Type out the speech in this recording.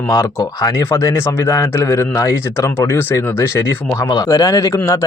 Marco. Hanif Adeni സംവിധാനത്തിൽ വരുന്ന ഈ ചിത്രം പ്രൊഡ്യൂസ് ചെയ്യുന്നത് ഷെരീഫ് മുഹമ്മദാണ്. വരാനിരിക്കുന്ന.